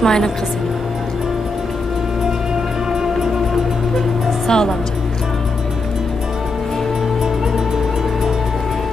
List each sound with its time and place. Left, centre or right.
0.0 s speech: left
2.9 s music: centre
4.5 s speech: left